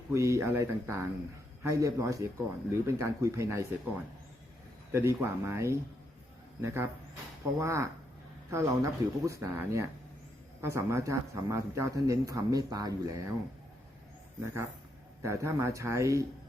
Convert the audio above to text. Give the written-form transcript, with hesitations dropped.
คุยอะไรต่างๆ ให้เรียบร้อยเสียก่อน หรือเป็นการคุยภายในเสียก่อน จะดีกว่าไหม นะครับ เพราะว่า ถ้าเรานับถือพระพุทธศาสนาเนี่ย พระสัมมาสัมพุทธเจ้าท่านเน้นความเมตตาอยู่แล้ว นะครับ แต่ถ้ามาใช้